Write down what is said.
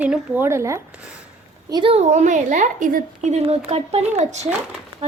இன்னும் போடலை. இது ஓம இலை. இதுங்க கட் பண்ணி வச்சேன்.